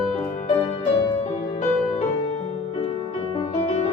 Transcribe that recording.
(no speech)